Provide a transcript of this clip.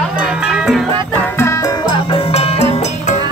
Lagi bila tangan gua mendekatinya.